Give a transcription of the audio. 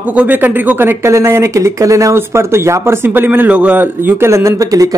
आपको कोई भी कंट्री को कनेक्ट कर लेना है, यानी क्लिक कर लेना है उस पर। तो यहाँ पर सिंपली मैंने यूके लंदन पे क्लिक कर।